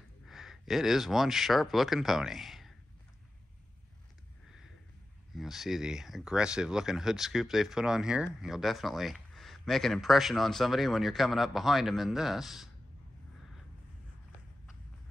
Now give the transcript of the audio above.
It is one sharp looking pony. You'll see the aggressive looking hood scoop they've put on here. You'll definitely make an impression on somebody when you're coming up behind them in this.